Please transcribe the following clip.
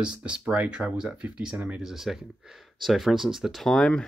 The spray travels at 50 centimeters a second. So for instance, the time